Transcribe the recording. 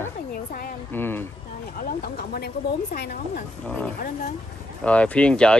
Rất là nhiều size anh. Ừ. Nhỏ lớn tổng cộng bên em có 4 size nón là từ nhỏ đến lớn. Rồi phiên chợ.